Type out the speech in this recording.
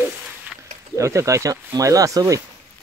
Ia uite că aici mai lasă, băi.